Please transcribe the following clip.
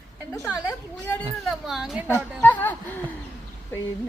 എന്റെ തല പൂയാടിയല്ല മാങ്ങ. പിന്നെ.